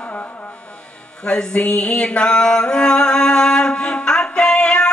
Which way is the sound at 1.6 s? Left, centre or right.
Left.